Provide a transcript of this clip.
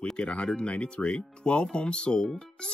Week at 193, 12 homes sold,